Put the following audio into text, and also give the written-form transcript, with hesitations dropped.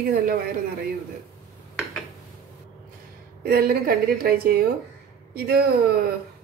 നല്ല വയറ് നിറയും ഇത്. ഇതെല്ലാവരും കണ്ടിട്ട് ട്രൈ ചെയ്യൂ. ഇത്.